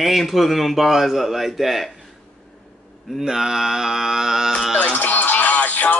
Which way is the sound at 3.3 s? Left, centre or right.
Centre.